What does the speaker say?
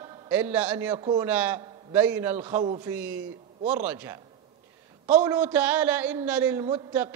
إلا أن يكون بين الخوف والرجاء. قوله تعالى: إن للمتقين.